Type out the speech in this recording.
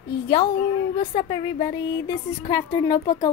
Yo, what's up everybody? This is Crafter Notebook.